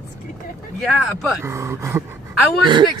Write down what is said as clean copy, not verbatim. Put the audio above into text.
Yeah, but I wasn't.